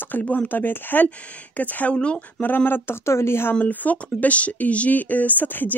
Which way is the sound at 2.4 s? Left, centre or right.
Left.